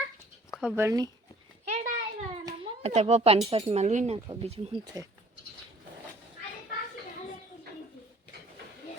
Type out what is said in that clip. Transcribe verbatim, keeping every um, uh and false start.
ખબર નહીં. અત્યારે પપ્પાના શર્ટમાં લઈ નાખો, બીજું શું છે?